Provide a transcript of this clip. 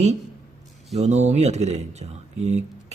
요 놈이 어떻게 돼? 자, 이.